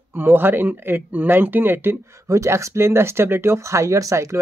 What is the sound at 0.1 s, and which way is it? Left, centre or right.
Speech, right.